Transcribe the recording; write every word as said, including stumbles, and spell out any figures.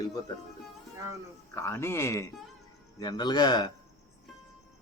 వెళ్ళిపోతారు మీరు. అవును. కానీ జనరల్గా.